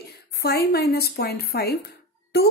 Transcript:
5 minus 0.5 2.